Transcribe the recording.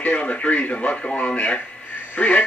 Okay on the threes and what's going on there. 3